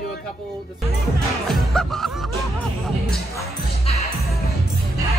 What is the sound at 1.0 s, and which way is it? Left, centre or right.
Speech, centre.